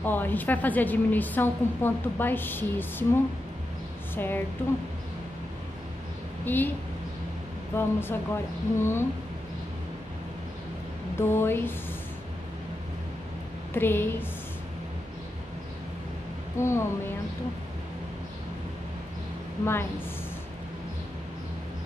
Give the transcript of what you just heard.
Ó, a gente vai fazer a diminuição com ponto baixíssimo, certo? E vamos agora 1, 2, 3, um aumento, mais.